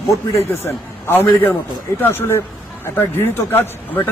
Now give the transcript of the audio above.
Vote পিটাইতেছেন Awami লীগের মতো। এটা আসলে একটা ঘৃণিত কাজ। আমরা এটা।